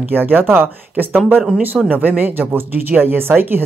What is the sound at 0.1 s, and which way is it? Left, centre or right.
Speech, right.